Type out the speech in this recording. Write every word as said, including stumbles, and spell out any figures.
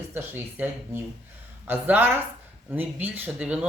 триста шістдесят днів. А зараз не більше дев'яноста.